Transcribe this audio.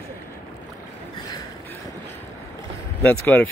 That's quite a